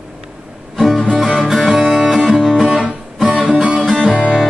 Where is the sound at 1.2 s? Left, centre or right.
Centre.